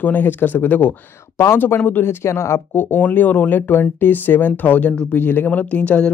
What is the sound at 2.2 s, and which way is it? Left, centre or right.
Speech, left.